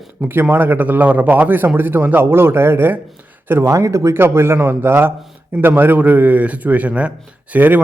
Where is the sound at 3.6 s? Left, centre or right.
Right.